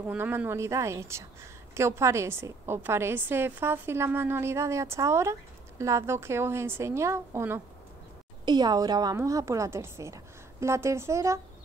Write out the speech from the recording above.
Una manualidad hecha. ¿Qué os parece? ¿Os parece fácil la manualidad de hasta ahora? ¿Las dos que os he enseñado o no? Y ahora vamos a por la tercera. La tercera.